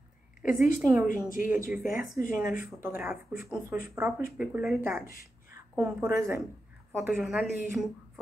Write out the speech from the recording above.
Existem hoje em dia diversos gêneros fotográficos com suas próprias peculiaridades, como, por exemplo, fotojornalismo,